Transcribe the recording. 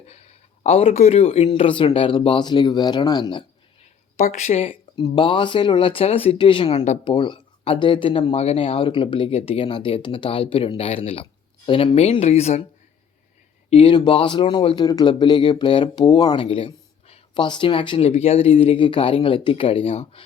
അവർക്കൊരു ഇൻട്രസ്റ്റ് ഉണ്ടായിരുന്നു ബാഴ്സയിലേക്ക് വരണമെന്ന്. പക്ഷേ ബാഴ്സയിലുള്ള ചില സിറ്റുവേഷൻ കണ്ടപ്പോൾ അദ്ദേഹത്തിന്റെ മകനെ ആ ഒരു ക്ലബ്ബിലേക്ക് എത്തിക്കാൻ അദ്ദേഹത്തിന് താല്പര്യം ഉണ്ടായിരുന്നില്ല. അതിന് മെയിൻ റീസൺ, ഈ ഒരു ബാഴ്സലോണ പോലത്തെ ഒരു ക്ലബ്ബിലേക്ക് പ്ലെയർ പോവുകയാണെങ്കിൽ first team action ലഭിക്കാത്ത രീതിയിലേക്ക് കാര്യങ്ങൾ എത്തിക്കഴിഞ്ഞാൽ.